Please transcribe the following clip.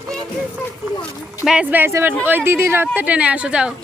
ব্যাস ব্যাস, এবার ওই দিদির রথটা টেনে আসো, যাও।